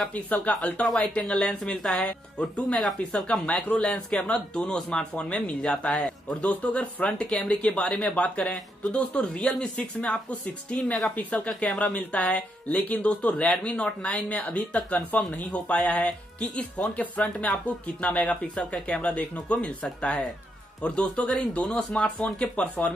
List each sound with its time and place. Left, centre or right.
0.5 s speech: centre